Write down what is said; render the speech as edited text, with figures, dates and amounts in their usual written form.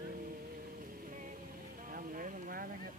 Ngắm ꞌngới ꞌmắn ꞌmá ꞌnớ.